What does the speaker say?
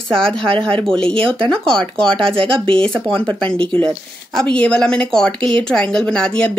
प्रसाद हर हर बोले, ये होता है ना कॉट, कॉट आ जाएगा base upon perpendicular. अब ये वाला मैंने कॉट के लिए ट्रायंगल बना दिया।